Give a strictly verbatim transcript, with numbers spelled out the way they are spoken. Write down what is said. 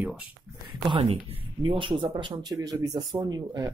Miłosz. Kochani, Miłoszu, zapraszam Ciebie, żebyś zasłonił.